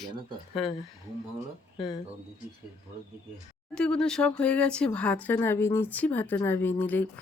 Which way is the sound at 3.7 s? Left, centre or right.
Centre.